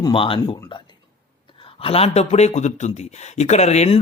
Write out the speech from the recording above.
మాని ఉండాలి. అలాంటప్పుడే కుదురుతుంది. ఇక్కడ రెండు.